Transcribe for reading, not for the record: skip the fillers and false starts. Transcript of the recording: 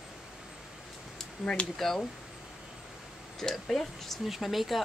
I'm ready to go. But yeah, just finished my makeup.